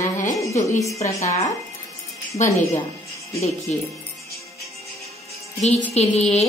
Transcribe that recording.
है जो इस प्रकार बनेगा। देखिए, बीच के लिए।